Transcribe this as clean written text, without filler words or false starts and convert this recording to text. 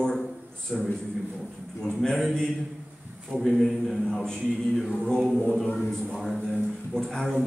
Service is important. What Mary did for women and how she role modeled, inspired them. What Aaron